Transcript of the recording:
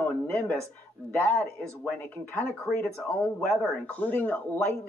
Nimbus, that is when it can kind of create its own weather, including lightning.